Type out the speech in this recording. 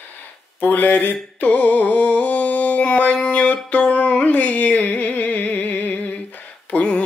പുലരിത്തൂ മഞ്ഞുതുള്ളിയിൽ.